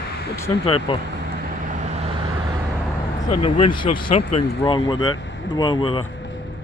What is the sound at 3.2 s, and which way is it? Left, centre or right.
Speech, left.